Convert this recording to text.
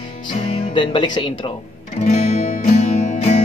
Sa'yo. Then balik sa intro.